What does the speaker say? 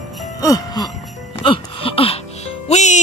Wih.